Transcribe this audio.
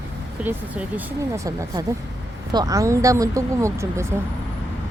그래서 저렇게 신이 나셨나 다들? 저 앙다문 똥구멍 좀 보세요.